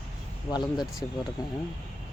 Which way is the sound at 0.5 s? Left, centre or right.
Centre.